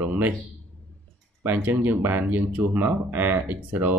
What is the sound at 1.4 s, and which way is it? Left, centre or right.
Speech, right.